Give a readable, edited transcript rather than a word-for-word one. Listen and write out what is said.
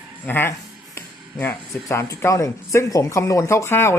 นะฮะ เนี่ย 13.91 ซึ่งผมคำนวณคร่าวๆ